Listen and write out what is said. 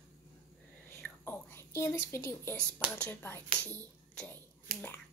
Oh, and this video is sponsored by TJ Maxx.